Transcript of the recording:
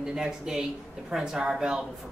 The next day, the prints are available for